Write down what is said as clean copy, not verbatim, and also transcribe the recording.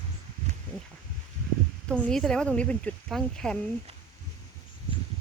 นี่ค่ะ ตรงนี้แสดงว่าตรงนี้เป็นจุดตั้งแคมป์